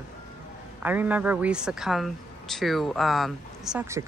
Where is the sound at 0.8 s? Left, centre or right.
Centre.